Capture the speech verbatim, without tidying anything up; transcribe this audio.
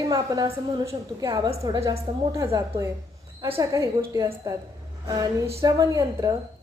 मग आपण असं म्हणू शकतो की आवाज थोडा जास्त मोठा जातो आहे, अशा काही गोष्टी असतात. आणि श्रवणयंत्र.